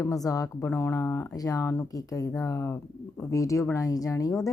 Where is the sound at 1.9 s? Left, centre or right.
Left.